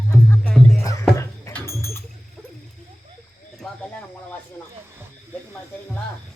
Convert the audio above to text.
இப்போ கல்யாணம் மூலம் வாசிக்கணும். வெற்றி மலை தெரியுங்களா?